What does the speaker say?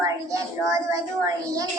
ஒழியல், ஓதுவது ஒழியல்.